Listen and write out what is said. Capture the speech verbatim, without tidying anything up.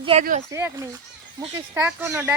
જગ્યા જો છે કે નહીં મુકેશ ઠાકોરનો.